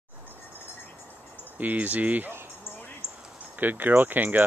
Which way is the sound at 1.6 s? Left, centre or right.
Right.